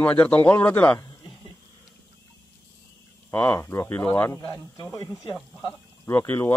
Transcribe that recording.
Majar tongkol berarti lah. Oh, 2 kiloan. Ganco ini siapa? 2 kiloan.